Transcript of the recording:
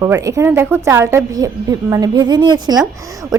এখানে দেখো চালটা মানে ভেজে নিয়েছিলাম।